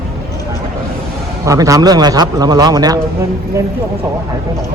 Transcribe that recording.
ความเป็นธรรมเรื่องอะไรครับ เรามาร้องวันเนี้ย เงินที่อคสหายไป